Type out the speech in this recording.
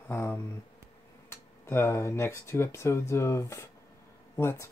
The next two episodes of Let's